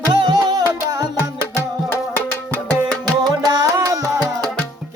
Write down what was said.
দালান ঘর রে মন আমার।